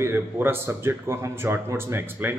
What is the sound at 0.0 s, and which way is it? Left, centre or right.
Speech, right.